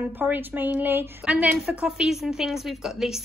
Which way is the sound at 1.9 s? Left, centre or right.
Centre.